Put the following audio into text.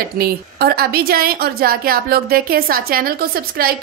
चटनी। और अभी जाएं और जाके आप लोग देखें, साथ चैनल को सब्सक्राइब।